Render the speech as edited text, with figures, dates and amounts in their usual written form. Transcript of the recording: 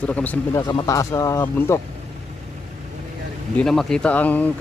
Dito na kami sa pinakamataas sa bundok. Hindi na makita ang